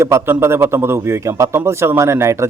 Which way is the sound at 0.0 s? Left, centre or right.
Right.